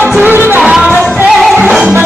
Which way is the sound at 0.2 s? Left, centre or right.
Right.